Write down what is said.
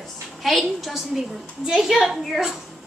Hayden, Justin Bieber. Jacob, girl.